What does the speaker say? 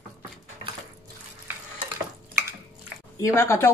要一個鐘。